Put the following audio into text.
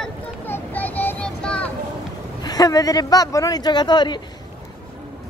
Per vedere Babbo. Per vedere Babbo, non i giocatori.